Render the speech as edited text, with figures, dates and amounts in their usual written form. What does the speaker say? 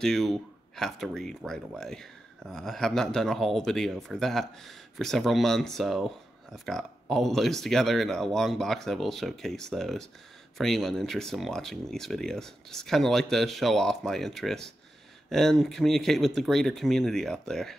Do have to read right away. I have not done a haul video for that for several months, so I've got all of those together in a Longbox. I will showcase those for anyone interested in watching these videos. Just kind of like to show off my interests and communicate with the greater community out there.